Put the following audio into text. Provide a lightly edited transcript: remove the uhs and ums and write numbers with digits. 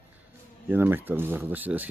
Yeni emektarımız arkadaşlar. Eski.